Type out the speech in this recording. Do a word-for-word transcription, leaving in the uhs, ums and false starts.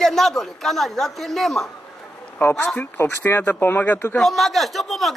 Надоле, канализација нема. А општи... општината помага тука? Помага, што помага?